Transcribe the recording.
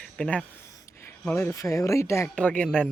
പിന്നെ നമ്മളൊരു ഫേവറേറ്റ് ആക്ടറൊക്കെ ഉണ്ട്.